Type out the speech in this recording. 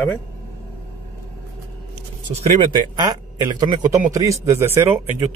Suscríbete a Electrónica Automotriz desde cero en YouTube.